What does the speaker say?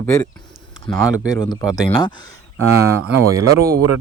4 பேர் வந்து பார்த்திங்கன்னா, ஆனால் எல்லோரும் ஒவ்வொரு.